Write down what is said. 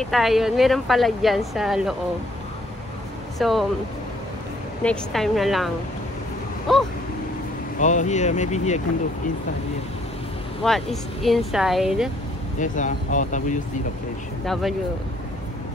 Tayo. Meron pala dyan sa loob. So, next time na lang. Oh! Oh, here, maybe here can look inside here. What is inside? Yes, oh, WC location. W.